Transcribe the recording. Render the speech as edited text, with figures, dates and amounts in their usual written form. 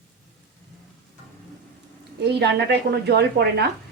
এই রান্নাটায় কোনো জল পড়ে না।